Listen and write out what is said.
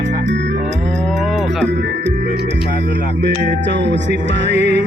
โอ้ ครับ เมื่อเจ้าสิไป